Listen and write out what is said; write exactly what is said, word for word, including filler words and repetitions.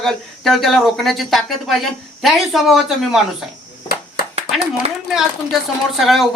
त्यावेळी त्याला रोखण्याची ताकद पाहिजे. त्याही स्वभावाचा मी माणूस आहे आणि म्हणून मी आज तुमच्या समोर सगळ्या.